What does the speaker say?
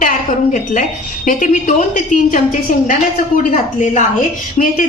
तयार करून घेतलंय. येथे मी 2 ते 3 चमचे शेंगदाण्याचं कूट घातलेलं आहे. मी येथे.